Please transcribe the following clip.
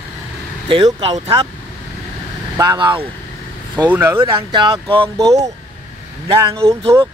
Tiểu cầu thấp, bà bầu, phụ nữ đang cho con bú, đang uống thuốc.